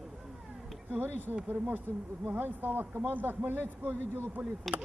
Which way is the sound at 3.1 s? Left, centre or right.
Right.